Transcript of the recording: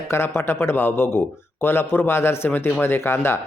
करा, पटापट भाव बघू. कोल्हापूर बाजार समितीमध्ये कांदा.